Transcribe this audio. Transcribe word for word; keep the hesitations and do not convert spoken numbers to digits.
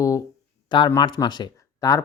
তার মার্চ মাসে। তার।